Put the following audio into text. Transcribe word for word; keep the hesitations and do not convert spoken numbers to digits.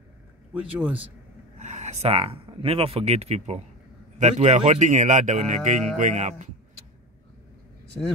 Which was? Sir, never forget people that we are Which- which- holding a ladder when you're going, going up.